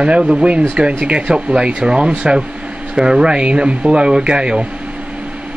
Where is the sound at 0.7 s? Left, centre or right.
Right.